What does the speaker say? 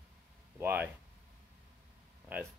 Why? I